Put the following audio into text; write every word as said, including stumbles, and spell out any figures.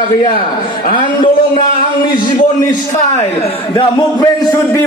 गैया। आन्दलना आंनि जिबननि style. The movement should be.